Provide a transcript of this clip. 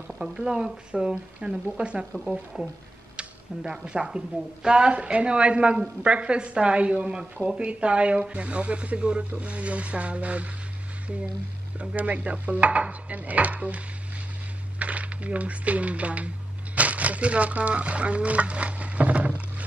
Makapag-vlog. So, ano, bukas na pag-off ko. Handa ko sa akin bukas. Anyways, mag-breakfast tayo, mag-coffee tayo. Yan, okay pa siguro to yung salad. So, yan. So, I'm gonna make that for lunch. And ito, yung steam bun. Kasi baka, ano,